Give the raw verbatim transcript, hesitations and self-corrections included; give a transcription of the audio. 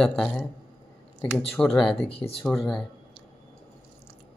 जाता है, लेकिन छोड़ रहा है, देखिए छोड़ रहा है।